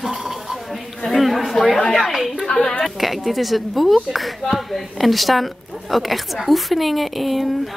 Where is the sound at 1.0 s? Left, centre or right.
Centre.